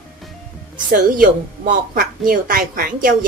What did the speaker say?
Sử dụng một hoặc nhiều tài khoản giao dịch.